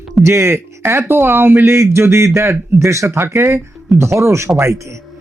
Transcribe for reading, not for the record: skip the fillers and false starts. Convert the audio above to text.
যে এত আওয়ামী লীগ যদি দেশে থাকে ধরো সবাইকে।